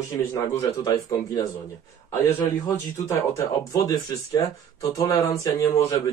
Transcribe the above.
Musi mieć na górze tutaj w kombinezonie. A jeżeli chodzi tutaj o te obwody wszystkie, to tolerancja nie może być.